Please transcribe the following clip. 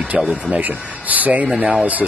Detailed information. Same analysis.